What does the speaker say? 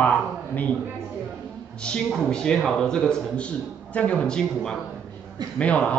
把你辛苦写好的这个程式，这样有很辛苦吗？没有了。